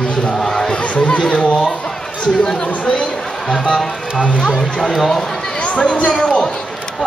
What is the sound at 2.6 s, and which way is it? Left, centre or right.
Speech, left.